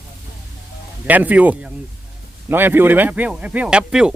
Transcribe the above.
แอนฟิล น้องแอนฟิลดีไหม แอปเปิลแอปเปิล แอปฟิล